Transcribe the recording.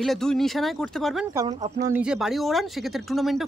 এগুলো দুই নিশানায় করতে পারবেন, কারণ আপনার নিজে বাড়িও ওড়ান, সেক্ষেত্রে টুর্নামেন্টও।